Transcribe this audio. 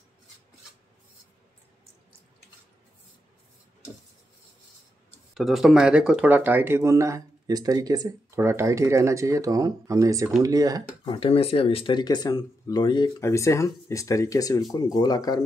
तो दोस्तों मैदे को थोड़ा टाइट ही गूंदना है, इस तरीके से थोड़ा टाइट ही रहना चाहिए। तो हमने इसे गूंद लिया है आटे में से। अब इस तरीके से हम लोई, अब इसे हम इस तरीके से बिल्कुल गोल आकार में।